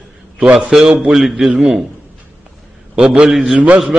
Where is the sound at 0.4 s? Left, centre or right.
Centre.